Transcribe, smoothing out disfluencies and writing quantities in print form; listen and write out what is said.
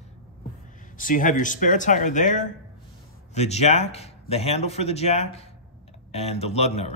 So you have your spare tire there, the jack, the handle for the jack, and the lug nut.